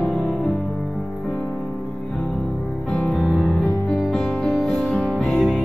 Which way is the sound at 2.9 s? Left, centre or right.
Centre.